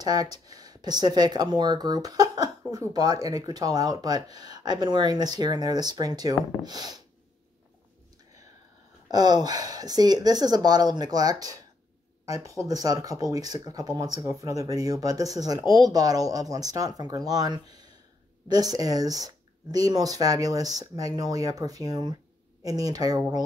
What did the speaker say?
Pacific Amore Group who bought Annick Goutal out, but I've been wearing this here and there this spring too. Oh, see, this is a bottle of Neglect. I pulled this out a couple months ago for another video, but this is an old bottle of L'Instant from Guerlain. This is the most fabulous magnolia perfume in the entire world.